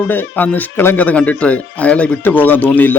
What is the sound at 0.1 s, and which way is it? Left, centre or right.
Speech, centre.